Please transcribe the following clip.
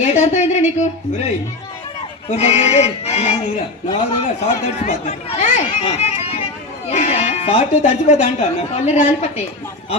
ఏటర్థమైందిరా నీకు? ఒరేయ్, షార్ట్ తడిచిపోద్ది. ఏయ్! ఏంట్రా? షార్ట్ తడిచిపోద్ది అంటాను. కళ్ళు రాలిపోతాయి.